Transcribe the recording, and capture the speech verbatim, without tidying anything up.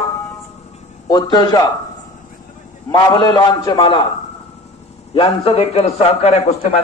उद्योजक, मावले लॉनचे मालक यांचं देखील सहकार्य कुस्ती.